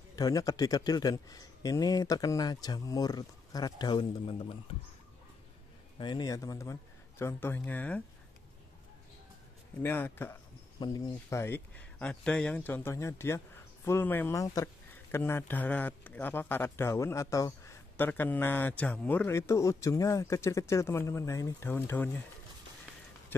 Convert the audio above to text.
Daunnya kerdil-kerdil dan ini terkena jamur karat daun teman-teman. Nah ini ya teman-teman, contohnya ini agak mending baik. Ada yang contohnya dia full memang terkena karat daun atau terkena jamur, itu ujungnya kecil-kecil teman-teman. Nah ini daun-daunnya.